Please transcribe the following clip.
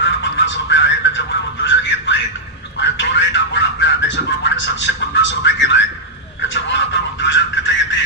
50 रुपये आहे, त्याच्यामुळे उद्योजक येत नाहीत आणि तो रेट आपण आपल्या आदेशाप्रमाणे 750 रुपये केला आहे. त्याच्यामुळे आता उद्योजक तिथे येतील.